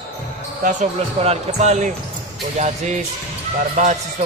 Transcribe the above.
Τασόπουλος σκοράρει και πάλι. Βογιατζής, Μπαρμπάτσης στο